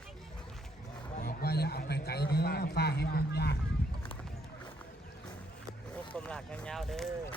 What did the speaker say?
บอกว่าอย่าเอาไปไกลเด้อฟ้าให้มึงยาก โอ้คมหลากยาวๆเด้อ